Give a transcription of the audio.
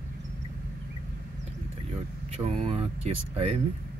38, aquí es AM.